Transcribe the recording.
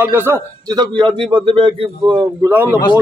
کرساں، جتھے کوئی آدمی مطلب ہے کہ گودام نہ۔